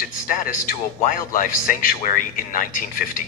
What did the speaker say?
Its status to a wildlife sanctuary in 1950.